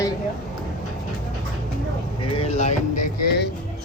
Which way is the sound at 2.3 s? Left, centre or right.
Left.